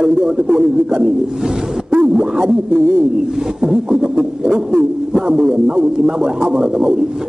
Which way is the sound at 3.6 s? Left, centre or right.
Centre.